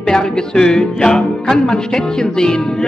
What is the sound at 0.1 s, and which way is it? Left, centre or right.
Music, centre.